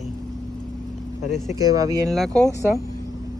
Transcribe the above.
Parece que va bien la cosa.